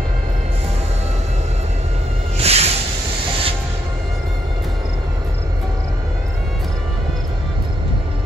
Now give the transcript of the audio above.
(no speech)